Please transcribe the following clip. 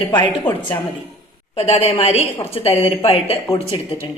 ആയിട്ട് പൊടിച്ചാൽ മതി. അപ്പൊ അതേമാതിരി കുറച്ച് തരിതരിപ്പായിട്ട് പൊടിച്ചെടുത്തിട്ടുണ്ട്.